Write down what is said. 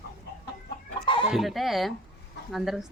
ఏంటంటే అందరికి.